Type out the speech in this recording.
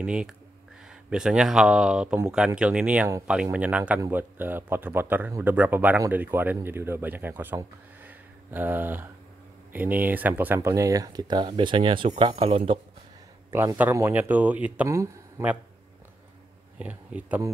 Ini biasanya hal pembukaan kiln ini yang paling menyenangkan buat potter-potter. Udah berapa barang udah dikeluarin, jadi udah banyak yang kosong. Ini sampel-sampelnya ya. Kita biasanya suka kalau untuk planter maunya tuh hitam matte ya, hitam.